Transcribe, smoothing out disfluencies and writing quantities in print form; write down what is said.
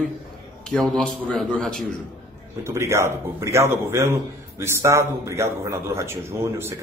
Que é o nosso governador Ratinho Júnior. Muito obrigado. Obrigado ao governo do estado, obrigado ao governador Ratinho Júnior,